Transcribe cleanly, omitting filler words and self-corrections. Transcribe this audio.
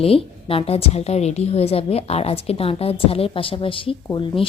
ডাঁটার ঝালটা রেডি হয়ে যাবে। আর আজকে ডাঁটার ঝালের পাশাপাশি কলমি।